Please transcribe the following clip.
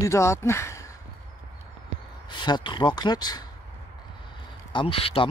Die Daten vertrocknet am Stamm.